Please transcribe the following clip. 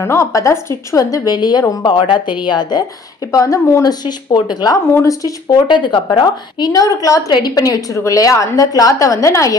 அப்போ தான் ஸ்டிச் வந்து வெளியே ரொம்ப ஆடாக தெரியாது. இப்போ வந்து 3 ஸ்டிச் போட்டுக்கலாம். 3 ஸ்டிச் போட்டதுக்கப்புறம் இன்னொரு கிளாத் ரெடி பண்ணி வச்சுருக்கோம் இல்லையா, அந்த கிளாத்தை வந்து நான்